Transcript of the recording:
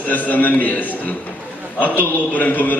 Те саме місто. А то лобарем.